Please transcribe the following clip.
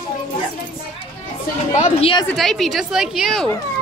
Bob, he has a diaper just like you.